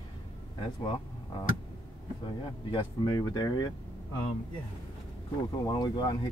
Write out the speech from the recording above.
as well. So yeah, you guys familiar with the area? Yeah. Cool, cool. Why don't we go out and hit